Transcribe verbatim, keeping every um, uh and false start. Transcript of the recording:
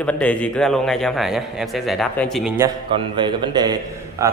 Vấn đề gì cứ alo ngay cho em Hải nhé, em sẽ giải đáp cho anh chị mình nhé. Còn về cái vấn đề à,